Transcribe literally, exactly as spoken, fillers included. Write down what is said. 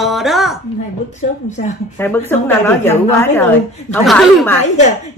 Đó. Hay bức xúc làm sao? Hay bức xúc nó nói dữ quá trời. Không phải nhưng mà.